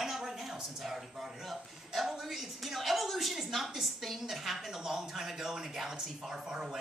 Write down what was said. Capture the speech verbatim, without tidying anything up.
Not right now, since I already brought it up? Evolution, you know, evolution is not this thing that happened a long time ago in a galaxy far, far away.